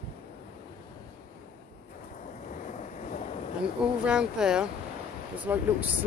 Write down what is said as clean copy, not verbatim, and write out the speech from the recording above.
And all round there, there's like little